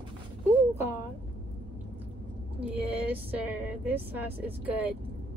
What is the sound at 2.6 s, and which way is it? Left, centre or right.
A woman's voice, centre.